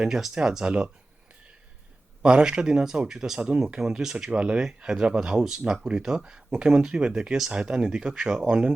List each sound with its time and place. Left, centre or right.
0.0 s speech: centre
2.2 s speech: centre